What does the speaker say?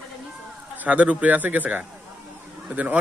ছাদের উপরে আছে, গেছে গা।